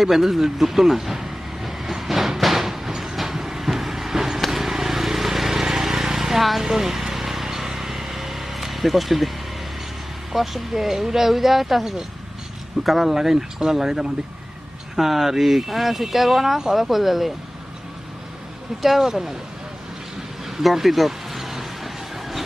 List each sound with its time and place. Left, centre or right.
0.0 s vehicle: centre
7.4 s a sound: centre
10.3 s speech: centre
13.1 s speech: centre
18.8 s speech: centre
20.4 s a sound: centre